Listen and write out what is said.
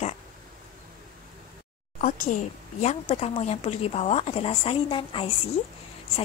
Okey, yang pertama yang perlu dibawa adalah salinan IC.